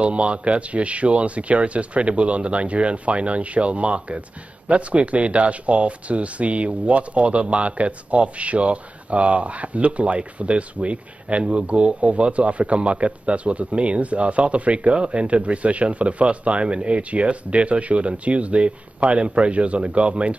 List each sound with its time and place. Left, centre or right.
0.0 s speech: right